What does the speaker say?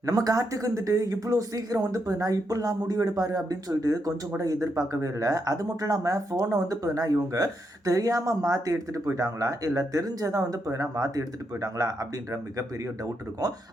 நம்ம கார்த்திக் வந்துட்டு இவ்வளோ சீக்கிரம் வந்து பார்த்தீங்கன்னா இப்படிலாம் முடிவெடுப்பாரு அப்படின்னு சொல்லிட்டு கொஞ்சம் கூட எதிர்பார்க்கவே இல்ல. அது மட்டும் இல்லாம ஃபோன வந்து பார்த்தீங்கன்னா இவங்க தெரியாம மாத்தி எடுத்துட்டு போயிட்டாங்களா? இல்ல தெரிஞ்சே தான் வந்து பார்த்தீங்கன்னா மாத்தி எடுத்துட்டு போயிட்டாங்களா? அப்படின்ற மிகப்பெரிய டவுட் இருக்கும்.